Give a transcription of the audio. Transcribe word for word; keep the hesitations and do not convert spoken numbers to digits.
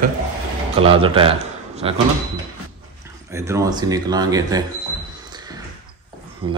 کلازٹ ہے، دیکھو نا۔ ایدھروں اسیں نکلاں گے تے۔